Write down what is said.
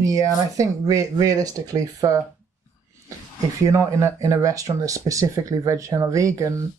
Yeah, and I think realistically, for if you're not in a restaurant that's specifically vegetarian or vegan,